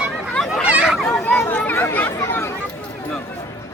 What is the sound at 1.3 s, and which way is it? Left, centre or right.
Chatter, left.